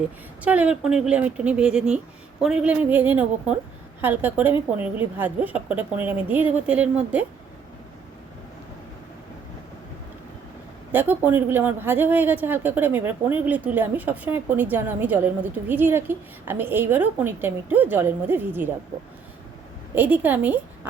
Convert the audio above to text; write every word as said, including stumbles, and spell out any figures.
চল এবার পনিরগুলি আমি একটু ভেজে নিই। পনিরগুলি আমি ভেজে নেবো খন, হালকা করে আমি পনিরগুলি ভাজবো। সবকটা পনির আমি দিয়ে দেবো তেলের মধ্যে। দেখো পনিরগুলি আমার ভাজা হয়ে গেছে হালকা করে। আমি এবার পনিরগুলি তুলে আমি সবসময় পনির যেন আমি জলের মধ্যে একটু ভিজিয়ে রাখি, আমি এইবারও পনিরটা আমি একটু জলের মধ্যে ভিজিয়ে রাখবো। এইদিকে আমি।